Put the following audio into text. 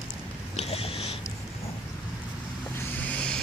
(no speech)